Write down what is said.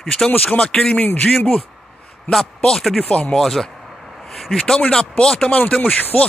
Estamos como aquele mendigo na porta de Formosa. Estamos na porta, mas não temos força.